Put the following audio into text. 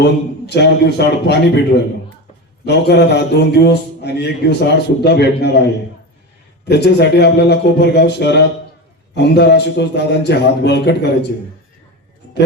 2-4 दिवसाआड पाणी भेटू राहिलं. लवकरात हा 2 दिवस आणि एक दिवस आड सुद्धा भेटणार आहे. त्याच्यासाठी आपल्याला कोपरगाव शहरात आमदार आशुतोष दादांचे हात बळकट करायचे.